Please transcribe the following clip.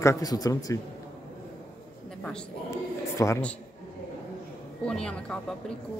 Kakvi su crnci? Nepažljivi. Stvarno? Unio me kao papriku.